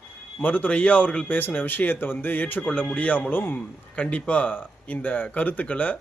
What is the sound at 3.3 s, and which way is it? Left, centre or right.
Speech, left.